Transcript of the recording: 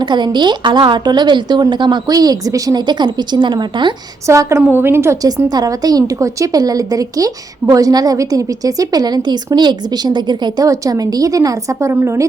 కదండి. అలా ఆటోలో వెళ్తూ ఉండగా మాకు ఈ ఎగ్జిబిషన్ అయితే కనిపించింది అనమాట. సో అక్కడ మూవీ నుంచి వచ్చేసిన తర్వాత ఇంటికి వచ్చి పిల్లలిద్దరికి భోజనాలు అవి తినిపించేసి పిల్లల్ని తీసుకుని ఎగ్జిబిషన్ దగ్గరికి అయితే వచ్చామండి. ఇది నరసాపురంలోని